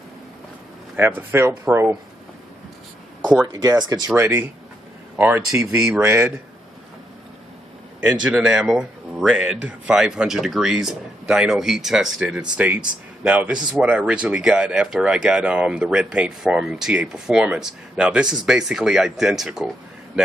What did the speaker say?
I have the Felpro cork gaskets ready, RTV red, engine enamel red, 500 degrees, dyno heat tested, it states. Now this is what I originally got after I got the red paint from TA Performance. Now this is basically identical.